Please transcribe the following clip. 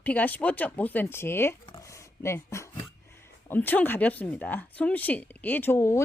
높이가 15.5cm. 네. 엄청 가볍습니다. 숨쉬기 좋은.